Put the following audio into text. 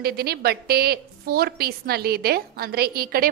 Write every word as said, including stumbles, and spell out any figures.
ಬಟ್ಟೆ four piece ನಲ್ಲಿ ಇದೆ. ಅಂದ್ರೆ ಈ ಕಡೆ.